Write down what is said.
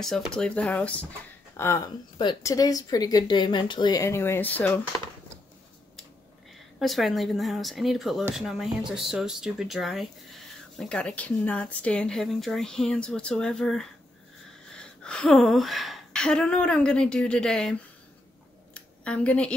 Myself to leave the house. But today's a pretty good day mentally anyways, so I was fine leaving the house. I need to put lotion on. My hands are so stupid dry. My god, I cannot stand having dry hands whatsoever. Oh, I don't know what I'm gonna do today. I'm gonna